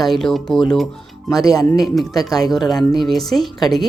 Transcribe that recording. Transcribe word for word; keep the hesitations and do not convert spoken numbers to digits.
కాయలు, పూలు, మరి అన్ని మిగతా కాయగూరలు అన్నీ వేసి కడిగి.